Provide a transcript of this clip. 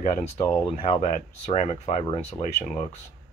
Got installed and how that ceramic fiber insulation looks.